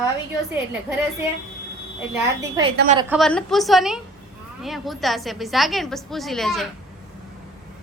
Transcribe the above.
આવી ગયો છે એટલે ઘરે છે. એટલે હાર્દિકભાઈ, તમારે ખબર નથી પૂછવાની? હે, હુતા છે, પછી જાગે ને પછી પૂછી લેજે.